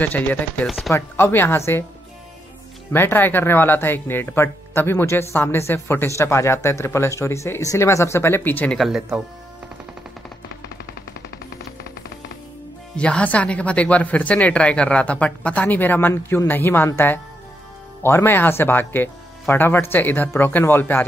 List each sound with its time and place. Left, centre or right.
0.0 s speech: centre
2.9 s speech: centre
11.2 s music: left
12.9 s speech: centre